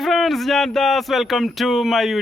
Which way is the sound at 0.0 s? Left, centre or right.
Centre.